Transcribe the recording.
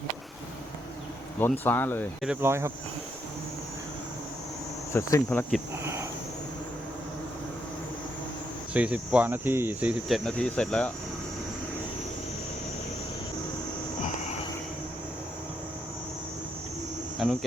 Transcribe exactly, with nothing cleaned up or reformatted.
ล้นฟ้าเลย เรียบร้อยครับ เสร็จสิ้นภารกิจ สี่สิบ กว่านาที สี่สิบเจ็ด นาทีเสร็จแล้ว อันนู้น